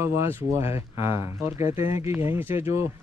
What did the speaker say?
वास हुआ है। हाँ। और कहते हैं कि यहीं से जो।